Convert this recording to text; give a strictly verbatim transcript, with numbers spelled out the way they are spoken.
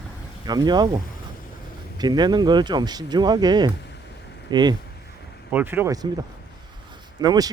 염려하고 빚내는 걸 좀 신중하게 예, 볼 필요가 있습니다. 너무 쉽